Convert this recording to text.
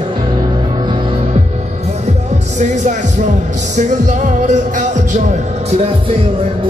Seems like it's wrong to sing along to Elton John, to that feeling.